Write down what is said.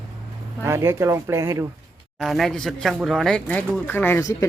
เดี๋ยวจะลองแปลงให้ดู ในที่สุดช่างบุญหอให้ดูข้างในหน่อยสิเป็น